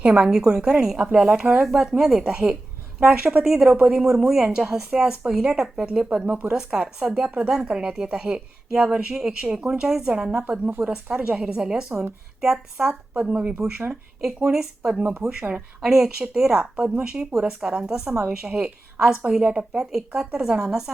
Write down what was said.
हेमांगी कुलकर्णी आपल्याला ठळक बातम्या देत आहे. राष्ट्रपती द्रौपदी मुर्मू यांच्या हस्ते आज पहिल्या टप्प्यातले पद्म पुरस्कार सध्या प्रदान करण्यात येत आहे. यावर्षी 139 जणांना पद्म पुरस्कार जाहीर झाले असून त्यात 7 पद्मविभूषण, 19 पद्मभूषण आणि 113 पद्मश्री पुरस्कारांचा समावेश आहे. आज पहिल्या टप्प्यात 71 जणांना.